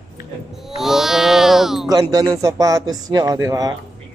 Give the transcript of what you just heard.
Wow, ganda ng sapatos niya, oh, di ba?